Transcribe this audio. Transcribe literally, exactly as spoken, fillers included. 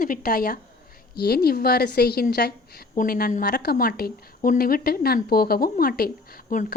விட்டாயா? ஏன் இவ்வாறு செய்கின்றாய்? உன்னை நான் மறக்க மாட்டேன். உன்னை விட்டு நான் போகவும் மாட்டேன். உன்.